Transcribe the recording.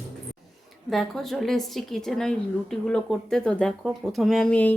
দেখো চলে এসেছি কিচেনে ওই রুটিগুলো করতে। তো দেখো প্রথমে আমি এই